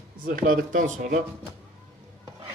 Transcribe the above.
Zırhladıktan sonra.